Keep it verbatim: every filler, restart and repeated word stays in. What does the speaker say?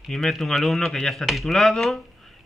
Y meto un alumno que ya está titulado.